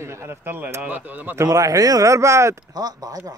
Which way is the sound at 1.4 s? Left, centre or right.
Right.